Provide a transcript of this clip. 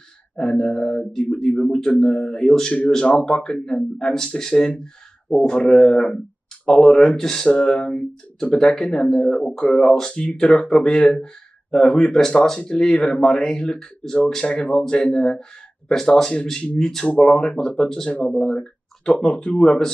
En die we moeten heel serieus aanpakken en ernstig zijn over alle ruimtes te bedekken en ook als team terug proberen goede prestatie te leveren. Maar eigenlijk zou ik zeggen van de prestatie is misschien niet zo belangrijk, maar de punten zijn wel belangrijk. Tot nog toe hebben